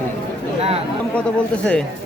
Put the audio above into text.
দাম কত বলতেছে?